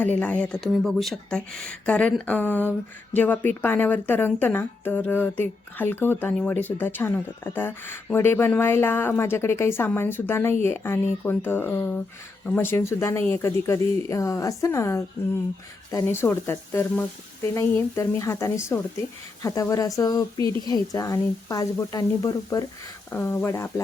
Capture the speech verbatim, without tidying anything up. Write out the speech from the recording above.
झालेला आहे. आता तुम्ही बघू शकताय, कारण जेव्हा पीठ पाण्यावर तरंगतं ना तर ते हलकं होतं आणि वडेसुद्धा छान होतात. आता वडे बनवायला माझ्याकडे काही सामानसुद्धा नाही आहे आणि कोणतं मशीनसुद्धा नाही आहे. कधी कधी असतं ना त्याने सोडतात, तर मग ते नाही आहे, तर मी हाताने सोडते. हातावर असं पीठ घ्यायचं आणि पाच बोटांनी बरोबर वडा आपला.